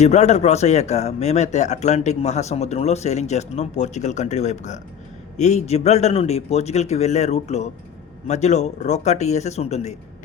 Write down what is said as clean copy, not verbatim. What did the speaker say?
Gibraltar cross అయ్యాక మేమైతే Atlantic మహాసముద్రంలో సేలింగ్ చేస్తున్నాం పోర్చుగల్ కంట్రీ వైపుగా. ఈ జిబ్రాల్టర్ నుండి పోర్చుగల్కి వెళ్ళే రూట్లో మధ్యలో రోకా టీఎస్ఎస్ ఉంటుంది.